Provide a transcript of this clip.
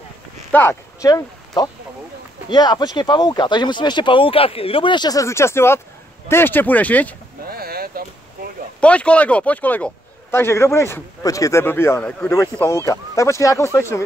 Tak, čem? Co? Je, a počkej, pavouka, takže musíme ještě pavouka, kdo bude ještě se zúčastňovat? Ty ještě půjdeš, viď? Ne, tam kolega. Pojď kolego, pojď kolego. Takže kdo bude, počkej, to je blbý, ale ne, kdo bude chtít pavouka? Tak počkej, nějakou slečnu.